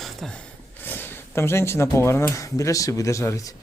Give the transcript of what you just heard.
Там женщина повар, вона біляши буде жарити.